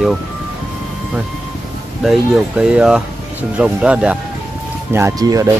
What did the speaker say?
Đây nhiều cây xương rồng rất là đẹp. Nhà chị ở đây.